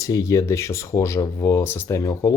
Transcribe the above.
Є дещо схоже в системі охолодження.